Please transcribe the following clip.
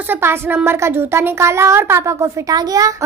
से 5 नंबर का जूता निकाला और पापा को फिटा गया।